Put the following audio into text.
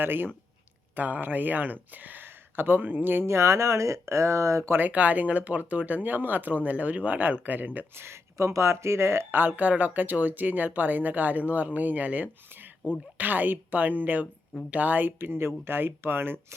തറയാണ്. അപ്പം ഞാനാണ് കുറേ കാര്യങ്ങൾ പുറത്തു വിട്ടത്. ഞാൻ മാത്രമൊന്നുമല്ല, ഒരുപാട് ആൾക്കാരുണ്ട്. ഇപ്പം പാർട്ടിയുടെ ആൾക്കാരോടൊക്കെ ചോദിച്ചു കഴിഞ്ഞാൽ പറയുന്ന കാര്യം എന്ന് പറഞ്ഞു കഴിഞ്ഞാൽ ഉഡായിപ്പിന്റെ ഉഡായിപ്പാണ്.